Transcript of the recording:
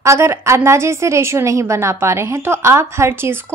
अगर अंदाजे से रेशियो नहीं बना पा रहे हैं तो आप हर चीज़ को।